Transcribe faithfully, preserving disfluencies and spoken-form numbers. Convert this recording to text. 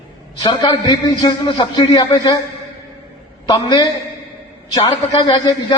સરકાર drip ઇરિગેશનમાં subsidy આપે છે તમને ચાર ટકા વ્યાજે બીજા.